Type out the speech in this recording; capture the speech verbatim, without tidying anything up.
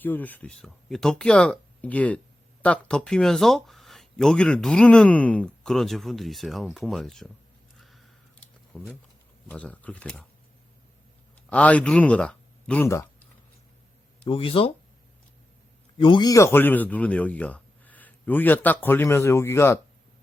끼워줄 수도 있어. 이게 덮기가 이게 딱 덮이면서 여기를 누르는 그런 제품들이 있어요. 한번 보면 알겠죠. 보면 맞아, 그렇게 되라. 아, 이거 누르는 거다. 누른다. 여기서 여기가 걸리면서 누르네. 여기가 여기가 딱 걸리면서 여기가.